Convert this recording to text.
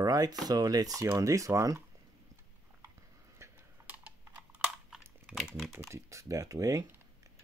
Alright, so let's see on this one. Let me put it that way.